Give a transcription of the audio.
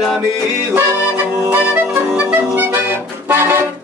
Amigo.